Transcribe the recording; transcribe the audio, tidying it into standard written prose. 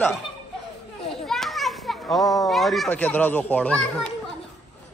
اری پکې درازو خوړو.